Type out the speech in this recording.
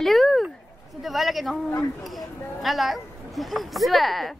Hallo. So terwyl ek het Hallo. So,